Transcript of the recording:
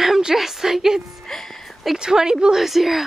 I'm dressed like it's 20 below zero.